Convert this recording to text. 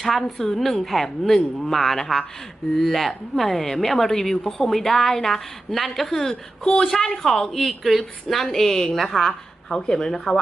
ชั่นซื้อ 1 แถม 1 มานะคะ และแหมไม่เอามารีวิวก็คงไม่ได้นะ นั่นก็คือ cushion ของ Eclipse นั่นเองนะคะ เขาเขียนมาเลยนะคะว่า